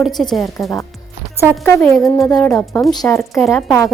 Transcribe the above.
പൊടിച്ച് ചേർക്കുക. ചക്ക വേകുന്നതോടൊപ്പം ശർക്കര.